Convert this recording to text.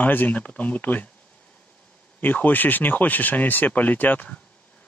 Магазины потом в итоге. И хочешь не хочешь, они все полетят.